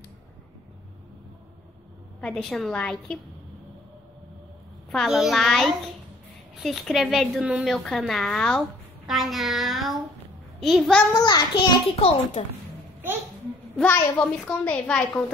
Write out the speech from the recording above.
Vai deixando like. Fala like. Se inscrevendo no meu canal. E vamos lá, quem é que conta? Vai, eu vou me esconder. Vai, conta.